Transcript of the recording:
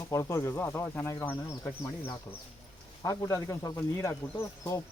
ಕೊಳ್ತೋಗಿರೋದು ಅಥವಾ ಚೆನ್ನಾಗಿರೋ ಹಣ್ಣನ್ನು ಒಂದು ಕಟ್ ಮಾಡಿ ಇಲ್ಲಿ ಹಾಕೋದು. ಹಾಕ್ಬಿಟ್ಟು ಅದಕ್ಕೆ ಒಂದು ಸ್ವಲ್ಪ ನೀರು ಹಾಕ್ಬಿಟ್ಟು ಸೋಪ್.